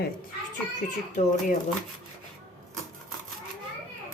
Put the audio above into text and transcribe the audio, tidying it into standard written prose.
Evet, küçük küçük doğrayalım.